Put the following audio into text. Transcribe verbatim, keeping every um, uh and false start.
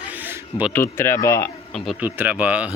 Бо тут треба, бо тут треба.